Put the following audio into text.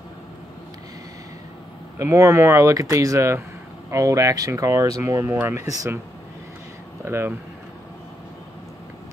The more and more I look at these old action cars, the more and more I miss them. But.